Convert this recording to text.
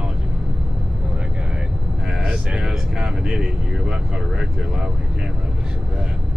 Oh, that guy. Yeah, that guy's kind of an idiot. You're about caught a wreck there live on your camera. I bet that.